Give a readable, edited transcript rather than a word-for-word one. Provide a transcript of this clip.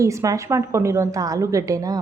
ಈ ಸ್ಮ್ಯಾಶ್ ಮಾಡ್ಕೊಂಡಿರುವಂಥ ಆಲೂಗಡ್ಡೆನ.